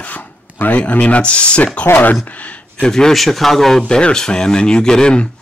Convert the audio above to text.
Right? I mean, that's a sick card. If you're a Chicago Bears fan and you get in